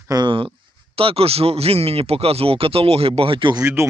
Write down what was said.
Також він мені показував каталоги багатьох відомих.